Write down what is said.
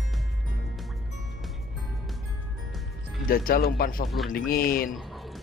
Jajal umpan soft lure dingin.